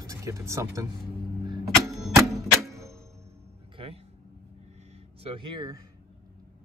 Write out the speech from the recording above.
To give it something. Okay. So here.